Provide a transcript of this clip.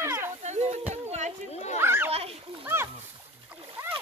Ой.